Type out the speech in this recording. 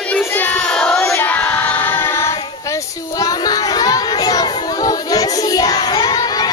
Está a olhar a sua mãe ao fundo da seara.